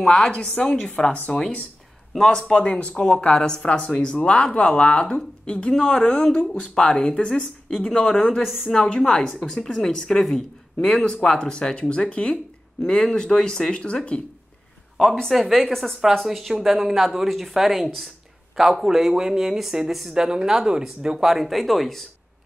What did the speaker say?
Uma adição de frações, nós podemos colocar as frações lado a lado, ignorando os parênteses, ignorando esse sinal de mais. Eu simplesmente escrevi menos 4 sétimos aqui, menos 2 sextos aqui. Observei que essas frações tinham denominadores diferentes. Calculei o MMC desses denominadores, deu 42.